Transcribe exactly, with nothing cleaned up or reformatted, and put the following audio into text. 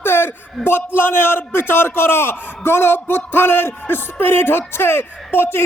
বদলা নেয়ার বিচার করা। গণ অভ্যুত্থানের স্পিরিট হচ্ছে পঁচিশ।